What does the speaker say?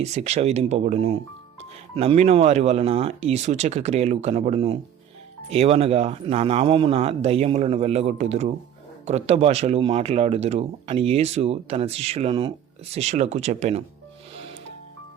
శిక్ష విధింపబడును. నమ్మిన వారి వలన ఈ సూచక క్రియలు కనబడును. ఏవనగా, నా నామమున దయ్యములను వెళ్ళగొట్టుదురు, క్రొత్త భాషలు మాట్లాడుదురు అని యేసు తన శిష్యులకు చెప్పెను.